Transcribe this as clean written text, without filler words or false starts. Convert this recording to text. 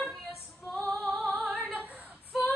Glorious morn.